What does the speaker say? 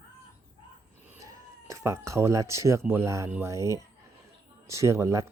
ฝักเขารัดเชือกโบราณไว้ เชือกแบบรัด